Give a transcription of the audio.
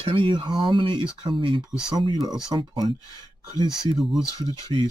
Telling you, harmony is coming in because some of you at some point couldn't see the woods for the trees.